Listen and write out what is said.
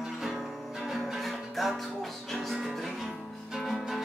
That was just a dream.